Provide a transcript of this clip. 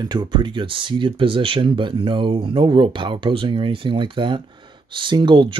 Into a pretty good seated position, but no real power posing or anything like that. Single.